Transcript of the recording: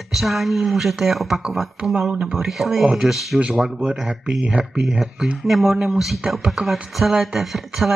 Přání, můžete je opakovat pomalu nebo rychleji. Or just use one word, happy, happy, happy. Nebo nemusíte opakovat celé